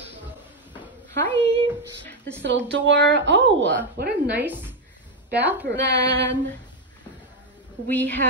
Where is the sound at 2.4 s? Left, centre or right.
Right.